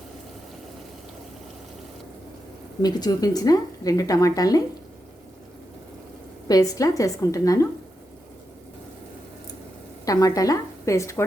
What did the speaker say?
మీకు చూపించిన 2 టమాటాలని పేస్ట్లా చేసుకుంటున్నాను. టమాటాల పేస్ట్ కూడా.